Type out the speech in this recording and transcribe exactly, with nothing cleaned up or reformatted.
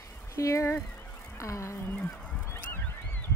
Here, um,